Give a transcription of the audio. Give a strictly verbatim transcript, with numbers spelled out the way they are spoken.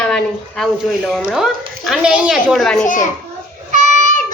બનાવવાની. હા, હું જોઈ લઉં હમણાં હો. આને અહીંયા જોડવાની છે.